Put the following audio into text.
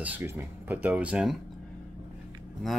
Excuse me, put those in. And that